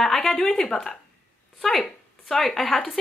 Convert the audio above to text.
I can't do anything about that. Sorry, I had to say.